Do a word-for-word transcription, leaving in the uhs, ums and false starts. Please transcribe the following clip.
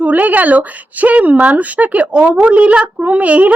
চলে গেল, সেই মানুষটাকে অবলীলাক্রমে।